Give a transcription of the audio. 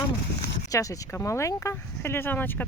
Чашечка маленька, філіжаночка.